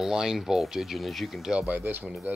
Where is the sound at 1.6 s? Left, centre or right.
Right.